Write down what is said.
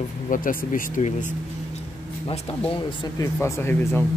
Vou até substituí-las. Mas tá bom, eu sempre faço a revisão.